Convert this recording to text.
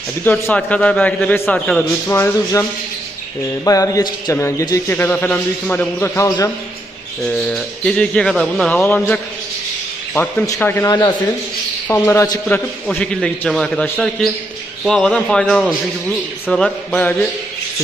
Bir 4 saat kadar, belki de 5 saat kadar üretimhanede duracağım. Bayağı bir geç gideceğim yani gece 2'ye kadar falan büyük ihtimalle burada kalacağım. Gece 2'ye kadar bunlar havalanacak. Baktım çıkarken hala serin. Fanları açık bırakıp o şekilde gideceğim arkadaşlar ki bu havadan faydalanalım. Çünkü bu sıralar bayağı bir